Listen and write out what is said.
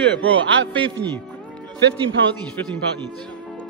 it, bro. I have faith in you. £15 each, £15 each.